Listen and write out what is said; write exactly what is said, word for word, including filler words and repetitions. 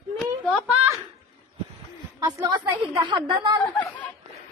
Sopa! As long as nahigda hagdanan.